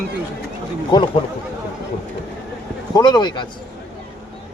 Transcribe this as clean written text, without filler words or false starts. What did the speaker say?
ખોલો, ખોલો, ખોલો, ખોલો, ખોલો, ખોલો તો ભાઈ કાચ.